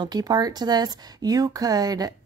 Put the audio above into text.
Milky part to this. You could